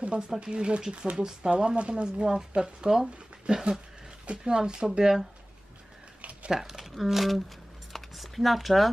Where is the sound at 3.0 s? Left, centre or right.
Right.